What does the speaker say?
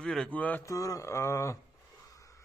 Regulátor a.